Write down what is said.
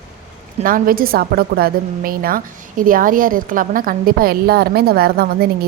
Non veg சாப்பிடக்கூடாது மெயினாக. இது யார் யார் இருக்கலாம் அப்படின்னா கண்டிப்பாக எல்லாருமே இந்த விரதம் வந்து நீங்கள்.